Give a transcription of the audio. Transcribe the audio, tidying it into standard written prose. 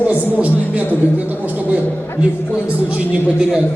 Возможные методы для того, чтобы ни в коем случае не потерять.